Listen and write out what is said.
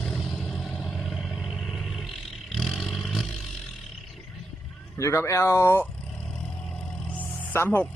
อยู่กับ L36